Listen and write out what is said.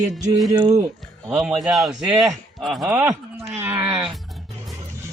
એ જ જોઈ રહ્યો. હવે મજા આવશે. અહા.